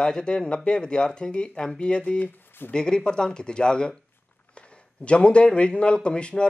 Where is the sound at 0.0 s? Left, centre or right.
Centre.